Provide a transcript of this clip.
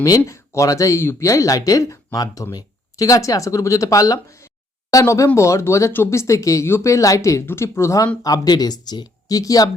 Payment করা যায় এই ইউপিআই লাইটের মাধ্যমে। ঠিক আছে, আশা করি বোঝাতে পারলাম। নভেম্বর 2024 থেকে ইউপিআই লাইটের দুটি প্রধান আপডেট এসছে। কি কি?